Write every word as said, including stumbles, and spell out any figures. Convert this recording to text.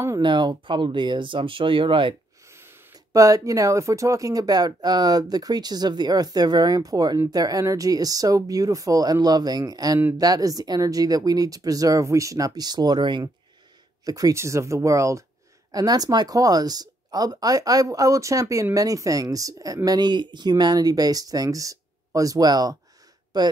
No, probably is. I'm sure you're right. But, you know, if we're talking about uh, the creatures of the earth, they're very important. Their energy is so beautiful and loving, and that is the energy that we need to preserve. We should not be slaughtering the creatures of the world. And that's my cause. I'll, I, I, I will champion many things, many humanity-based things as well. But